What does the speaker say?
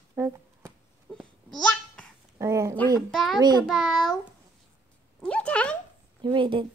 Look. Yak. Oh yeah, read. Read. You can. Read it.